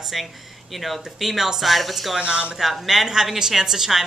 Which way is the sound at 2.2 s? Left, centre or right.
Right.